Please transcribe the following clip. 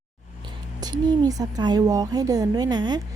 ที่นี่มีสกายวอล์กให้เดินด้วยนะ